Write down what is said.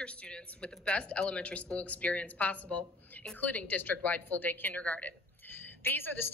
Students with the best elementary school experience possible, including district-wide full-day kindergarten. These are the